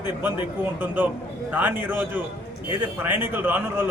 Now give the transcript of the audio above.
ఇబ్బంది ఎక్కువ ఉంటుందో దాన్ని ఈరోజు ఏదైతే ప్రయాణికులు రానున్న రోజుల్లో.